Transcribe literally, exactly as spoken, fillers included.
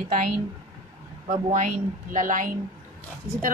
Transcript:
मिताइन, बबुआइन, ललाइन। इसी तरह।